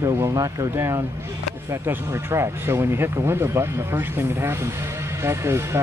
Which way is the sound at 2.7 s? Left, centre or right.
Right.